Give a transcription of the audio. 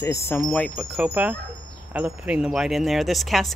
Is some white bacopa. I love putting the white in there. This